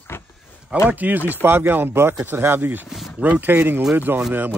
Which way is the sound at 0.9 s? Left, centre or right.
Right.